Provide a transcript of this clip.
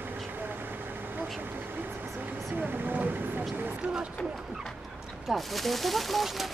В общем-то, в принципе, своими силами, но единственное, что я Так, вот это вот можно.